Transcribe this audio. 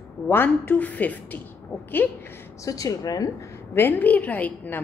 1 to 50. Okay, so children, when we write